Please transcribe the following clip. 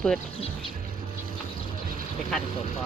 เปิด ไปคั่นสมก่อน